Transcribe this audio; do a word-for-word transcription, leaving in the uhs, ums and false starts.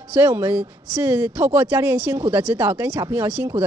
所以我们是透过教练辛苦的指导，跟小朋友辛苦的。